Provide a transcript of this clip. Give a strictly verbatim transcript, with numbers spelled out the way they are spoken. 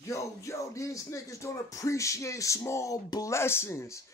Yo, yo, these niggas don't appreciate small blessings.